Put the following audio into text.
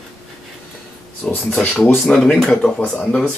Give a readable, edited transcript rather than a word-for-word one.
So ist ein zerstoßener Drink, halt doch was anderes.